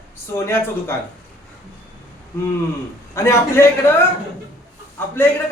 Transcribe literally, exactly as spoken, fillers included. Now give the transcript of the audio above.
सोन्याचं दुकान. हम्म आणि आपल्या इकडं आपल्या इकडं.